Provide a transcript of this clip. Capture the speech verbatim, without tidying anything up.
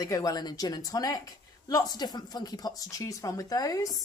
They go well in a gin and tonic. Lots of different funky pots to choose from with those.